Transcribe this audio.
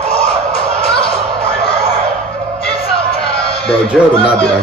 Bro, Gerald do not be like.